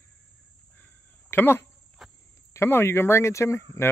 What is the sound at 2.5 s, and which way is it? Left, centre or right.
Speech, left.